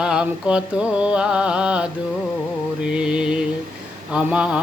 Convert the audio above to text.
কত আদরে। আমার।